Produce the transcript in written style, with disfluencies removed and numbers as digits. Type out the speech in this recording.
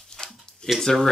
It's a